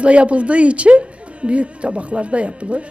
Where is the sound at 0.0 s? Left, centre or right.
Right.